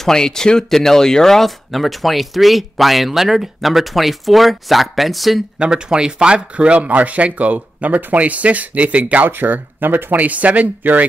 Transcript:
22, Danila Yurov. Number 23, Brian Leonard. Number 24, Zach Benson. Number 25, Kirill Marchenko. Number 26, Nathan Goucher. Number 27, Yuri